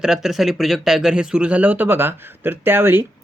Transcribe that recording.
73 साली project tiger हे सुरू झालं होतं बघा, तर त्यावेळी.